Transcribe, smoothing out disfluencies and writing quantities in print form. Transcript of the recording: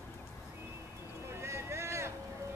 Yeah.